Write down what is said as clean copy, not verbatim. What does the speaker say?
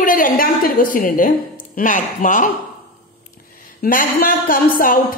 ഇവിടെ രണ്ടാമത്തെ ഒരു ക്വസ്റ്റ്യൻ ഉണ്ട്. Magma comes out.